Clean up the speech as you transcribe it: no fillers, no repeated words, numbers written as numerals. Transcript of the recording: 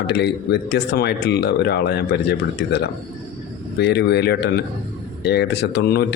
നാട്ടിൽ വ്യത്യസ്തമായിട്ടുള്ള ഒരാളെ ഞാൻ പരിചയപ്പെടുത്തി തരാം. പേര് വേലുവേട്ടൻ. ഏകദേശം 90.